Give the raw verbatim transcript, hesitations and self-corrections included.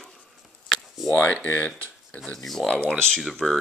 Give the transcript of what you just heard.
Y int, and then you, I want to see the variable.